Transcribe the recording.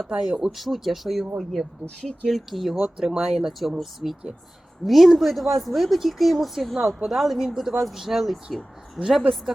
Тає очуття, що його є в душі, тільки його тримає на цьому світі. Він би до вас, ви би тільки йому сигнал подали, він би до вас вже летів, вже би скакав.